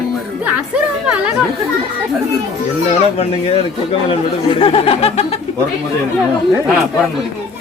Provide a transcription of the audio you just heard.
இது அசுரமா அழகா. என்ன வேணா பண்ணுங்க, எனக்கு கொக்கமெலன் மட்டும் போடுங்க. பிறக்கும் போதே. பிறக்கும்.